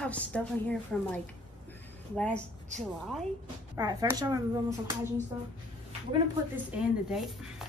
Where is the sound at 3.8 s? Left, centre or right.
Centre.